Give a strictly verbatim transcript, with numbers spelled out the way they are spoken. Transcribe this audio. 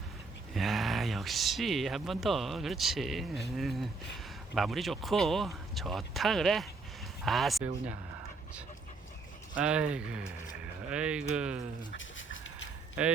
야, 역시 한 번 더. 그렇지. 음, 마무리 좋고 좋다 그래. 아, 배우냐. 아이고, 아이고.